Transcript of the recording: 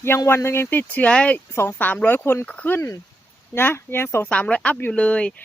ยังวันหนึ่งยังติดเชื้อ200-300 คนขึ้น นะยัง200-300 up อยู่เลย